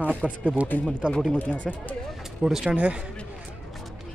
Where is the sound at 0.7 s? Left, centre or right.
Left.